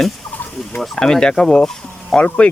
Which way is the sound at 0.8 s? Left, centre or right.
Centre.